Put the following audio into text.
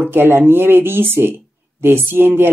Porque a la nieve dice: Desciende.